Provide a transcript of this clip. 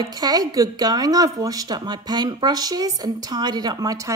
Okay, good going. I've washed up my paintbrushes and tidied up my table.